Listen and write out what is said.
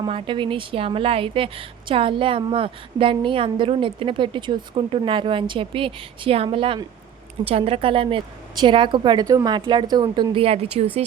మాట విని శ్యామల అయితే చాలే అమ్మ, దాన్ని అందరూ నెత్తిన పెట్టి చూసుకుంటున్నారు అని చెప్పి శ్యామల చంద్రకళ మీద చిరాకు పడుతూ మాట్లాడుతూ ఉంటుంది. అది చూసి.